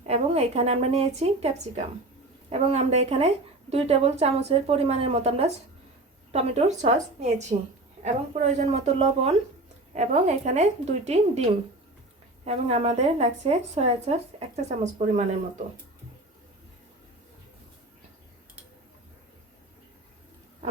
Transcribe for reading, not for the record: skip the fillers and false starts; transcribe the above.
এবং এখানে আমরা নিয়েছি ক্যাপসিকাম এবং আমরা এখানে 2 টেবিল চামচের পরিমাণের মতো আমরা টমেটোর সস নিয়েছি এবং প্রয়োজন মতো লবণ এবং এখানে 2টি ডিম এবং আমাদের লাগছে সয়া সস 1 চা চামচ পরিমাণের মতো।